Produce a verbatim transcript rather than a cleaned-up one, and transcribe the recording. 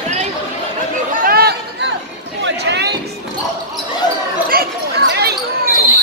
Come on, James. Come on, Nate.